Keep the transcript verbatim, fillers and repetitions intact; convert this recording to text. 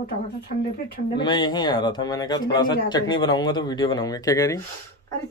टमाटर ठंडे, फिर ठंडे में मैं यहीं आ रहा था, मैंने कहा थोड़ा सा चटनी बनाऊंगा तो वीडियो बनाऊंगा। क्या कह रही? अरे।